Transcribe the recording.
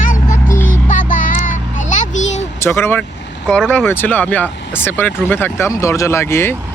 যখন আমার করোনা হয়েছিল আমি সেপারেট রুমে থাকতাম দরজা লাগিয়ে।